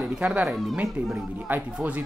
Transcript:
Di Cardarelli mette i brividi ai tifosi.